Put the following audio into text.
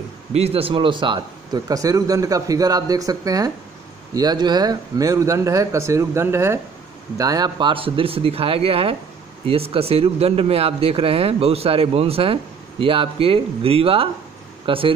20.7। तो कशेरुक दंड का फिगर आप देख सकते हैं। यह जो है मेरुदंड है, कशेरुक दंड है, दायां पार्श्व दृश्य दिखाया गया है। इस कशेरुक दंड में आप देख रहे हैं बहुत सारे बोन्स हैं। यह आपके ग्रीवा कशेरुक।